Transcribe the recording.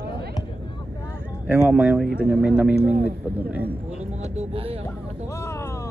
Ayun mga kamangyan, makikita nyo may namimingwit pa doon. Ayun. Puro mga double A ang mga to.